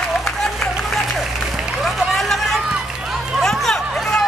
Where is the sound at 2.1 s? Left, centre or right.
Centre.